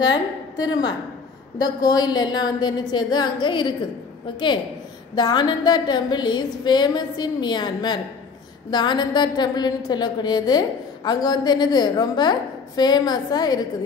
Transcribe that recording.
திருமால். இந்த கோயில் எல்லாம் வந்து என்ன செய்யுது? அங்கே இருக்குது. Okay, the Ananda temple is famous in Myanmar. இந்த ஆனந்தா டெம்பிள்னு சொல்லக்கூடியது அங்கே வந்து என்னது? ரொம்ப ஃபேமஸாக இருக்குது.